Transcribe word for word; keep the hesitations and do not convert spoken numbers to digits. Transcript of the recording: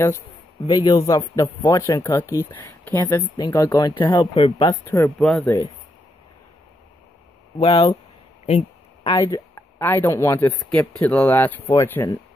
Videos of the fortune cookies, Candace think are going to help her bust her brother. Well, and I, I don't want to skip to the last fortune.